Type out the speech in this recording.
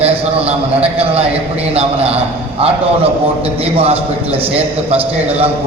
பேசுகிறோம், நாம் நடக்கிறனா எப்படி, நாம் ஆட்டோவில் போட்டு தீபம் ஹாஸ்பிட்டலில் சேர்த்து ஃபஸ்ட் எய்டெல்லாம்.